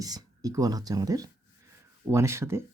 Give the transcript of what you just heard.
Equal হচ্ছে আমাদের ওয়ানের সাথে।